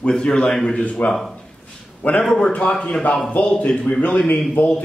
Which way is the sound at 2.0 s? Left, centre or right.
Left.